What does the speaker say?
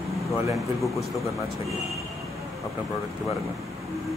Royal Enfield को कुछ तो करना चाहिए अपने प्रोडक्ट के बारे में।